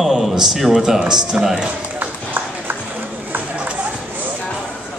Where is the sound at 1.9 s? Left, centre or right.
Right.